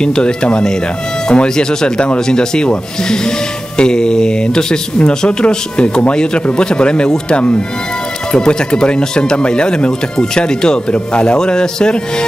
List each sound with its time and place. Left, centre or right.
0.0 s speech: left
10.9 s speech: left
11.3 s speech: centre